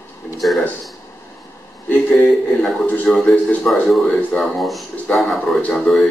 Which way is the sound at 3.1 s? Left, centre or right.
Centre.